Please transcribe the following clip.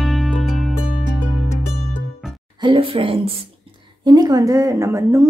hello friends, இன்றைக்கி வந்து நம்ம நுங்